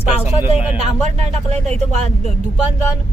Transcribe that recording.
पावसात जर का डांबर नाही टाकलंय तर इथं दुकान जाऊन.